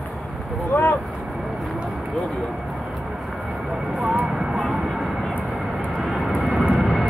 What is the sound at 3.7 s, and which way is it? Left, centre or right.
Vehicle, centre.